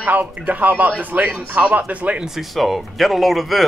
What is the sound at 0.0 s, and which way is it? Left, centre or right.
Speech, right.